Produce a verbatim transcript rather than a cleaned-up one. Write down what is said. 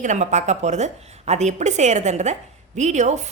நம்ம பார்க்க போகிறது அது எப்படி செய்கிறதுன்றதை வீடியோ.